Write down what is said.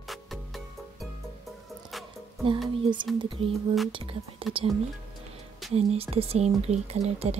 Now I'm using the grey wool to cover the tummy, and it's the same grey color that